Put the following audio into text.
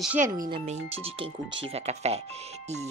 Genuinamente de quem cultiva café. E